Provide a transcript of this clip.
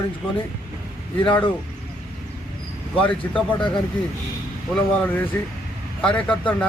ఈనాడు వారి చిత్రపటానికి పూలమాలలు వేసి కార్యకర్త.